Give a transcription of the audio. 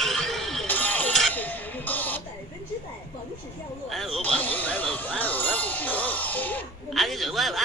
100%，防止掉落。